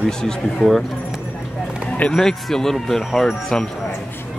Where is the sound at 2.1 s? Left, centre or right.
Centre.